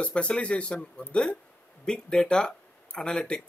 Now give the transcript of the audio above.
Specialisation வந்து big data analytics.